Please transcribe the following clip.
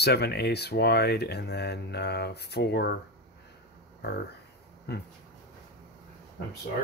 7/8 wide, and then 4 or I'm sorry.